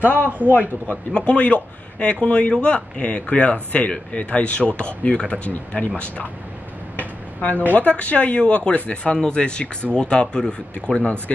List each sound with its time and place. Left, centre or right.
0.2 s speech: right
1.1 s speech: left
7.0 s a sound: left
7.7 s speech: left
11.0 s speech: left